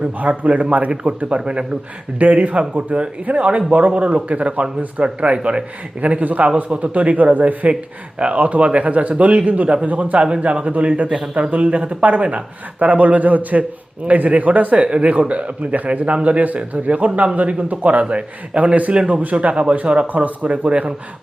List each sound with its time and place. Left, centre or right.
0.0 s speech: right
14.8 s speech: right
18.5 s speech: right